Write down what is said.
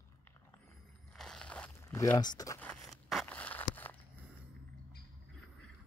Wjazd.